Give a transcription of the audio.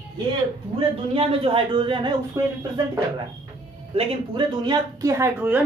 ये पूरे दुनिया में जो हाइड्रोजन है उसको ये रिप्रेजेंट कर रहा है, लेकिन पूरे दुनिया की हाइड्रोजन।